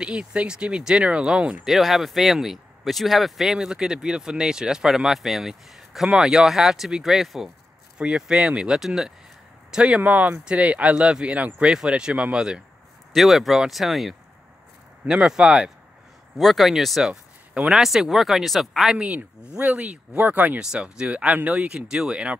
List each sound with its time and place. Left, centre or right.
0.0 s speech: centre
1.7 s speech: centre
9.7 s speech: centre
13.1 s speech: centre
15.0 s speech: centre
16.3 s speech: centre
18.9 s speech: right
20.5 s speech: centre